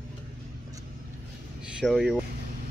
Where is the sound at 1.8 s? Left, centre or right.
Centre.